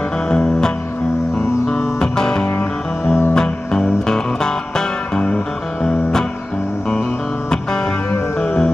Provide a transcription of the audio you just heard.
(no speech)